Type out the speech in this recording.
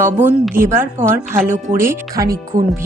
লবণ দেবার পর ভালো করে খানিকক্ষণ।